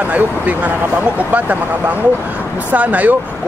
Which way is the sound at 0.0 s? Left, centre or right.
Right.